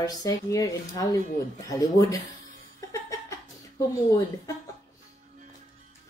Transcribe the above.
Second year in Hollywood. Hollywood. Homewood.